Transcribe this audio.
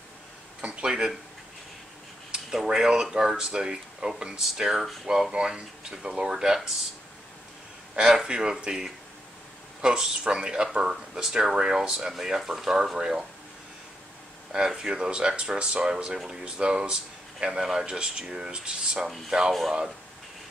Completed the rail that guards the open stairwell going to the lower decks. I had a few of the posts from the stair rails and the upper guardrail. I had a few of those extras, so I was able to use those, and then I just used some dowel rod.